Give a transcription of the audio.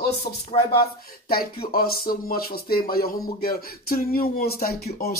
Old subscribers, thank you all so much for staying by your humble girl. To the new ones, thank you all.